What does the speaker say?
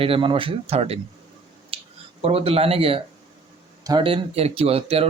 এটার মান বসেছে 13। পরবর্তী লাইনে গিয়ে 13 এর কিউব, অর্থাৎ 13।